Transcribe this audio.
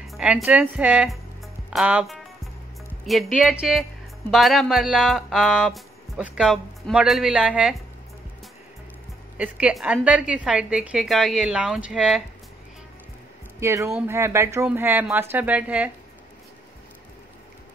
Entrance है। आप ये DHA 12 मरला उसका मॉडल विला है। इसके अंदर की साइड देखिएगा, ये लाउंज है, ये रूम है, बेडरूम है, मास्टर बेड है।